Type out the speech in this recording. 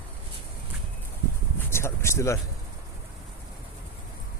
Çarpıştılar.